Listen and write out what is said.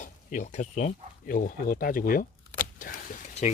요 곁순 요거 따주고요. 자, 이렇게.